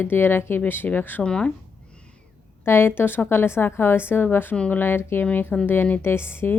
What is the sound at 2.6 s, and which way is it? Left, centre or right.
A woman's voice, left.